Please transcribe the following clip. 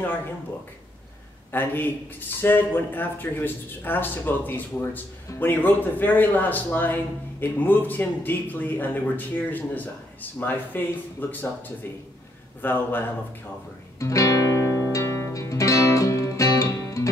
Our hymn book. And he said, after he was asked about these words, when he wrote the very last line, it moved him deeply and there were tears in his eyes. My faith looks up to thee, thou Lamb of Calvary.